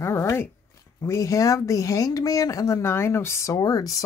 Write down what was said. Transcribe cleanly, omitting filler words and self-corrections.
All right. We have the Hanged Man and the Nine of Swords.